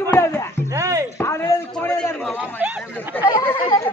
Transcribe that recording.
முடியாது. ஆல்ரெடி கோடையா தான் இருக்கு.